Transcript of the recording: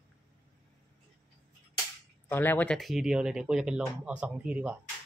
ตอนแรกว่าจะทีเดียวเลยเดี๋ยวกูจะเป็นลมเอาสองทีดีกว่า